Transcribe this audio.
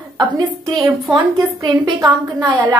अपनी screen, phone के screen पे काम करना या।